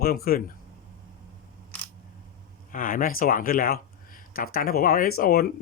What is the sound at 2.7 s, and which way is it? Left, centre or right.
Speech, left.